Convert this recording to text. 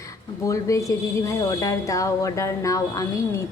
বলবে যে দিদিভাই অর্ডার দাও, অর্ডার নাও, আমি।